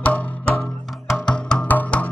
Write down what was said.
(no speech)